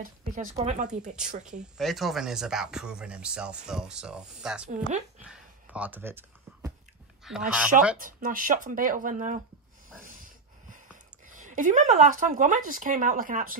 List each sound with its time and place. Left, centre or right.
0.0 s speech: right
1.8 s speech: centre
4.6 s speech: right
5.2 s a sound: centre
7.2 s speech: centre
8.0 s speech: right
10.0 s snort: right
11.2 s speech: right